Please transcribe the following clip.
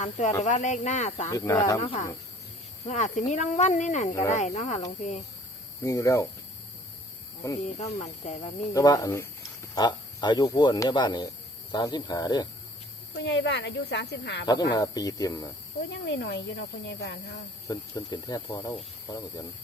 ามตัวหรือว่าเลขหน้าสามตัวเนาะค่ะ มันอาจจะมีรางวัลนี่นั่นก็ได้เนาะค่ะหลวงพี่ มีอยู่แล้ว หลวงพี่ก็มั่นใจว่ามี แต่ว่าอันอายุผู้อันเนี้ยบ้านนี่35เด้ ผู้ใหญ่บ้านอายุ35 35ปีเต็มอะ โอ้ยยังหน่อยๆอยู่เนาะผู้ใหญ่บ้านเฮา เพิ่นเป็นแพทย์พอเราก็เสียน